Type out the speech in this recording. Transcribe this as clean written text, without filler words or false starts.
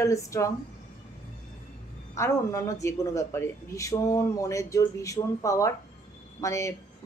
Strong, আরও অন্যান্য যে কোনো ব্যাপারে ভীষণ মনের জোর, ভীষণ পাওয়ার, মানে।